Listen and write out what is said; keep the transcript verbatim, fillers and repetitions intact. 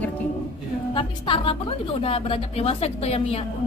Ngerti. Tapi Starla pun kan juga udah beranjak dewasa gitu ya, Mia.